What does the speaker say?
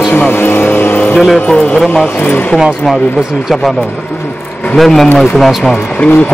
National bi jëlee ko vraiment si commencement bi ba si cappaandaw bi. Loolu moom mooy commencement bi.